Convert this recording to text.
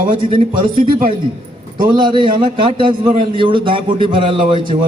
गावाची त्यांनी परिस्थिती पाहिली, तो बोलला, अरे यांना का टॅक्स भरायला एवढं 10 कोटी भरायला लावायचे?